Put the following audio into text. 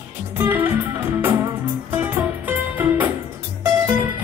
(no speech)